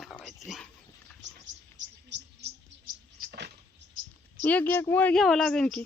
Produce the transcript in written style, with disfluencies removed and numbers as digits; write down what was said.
लावायचंय. एक एक वळ घ्यावं लागेल की.